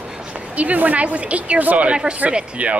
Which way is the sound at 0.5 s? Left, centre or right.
Right.